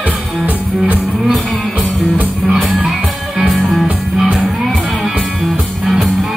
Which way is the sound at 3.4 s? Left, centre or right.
Centre.